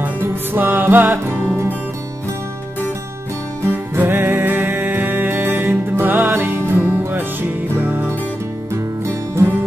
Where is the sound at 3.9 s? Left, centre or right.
Right.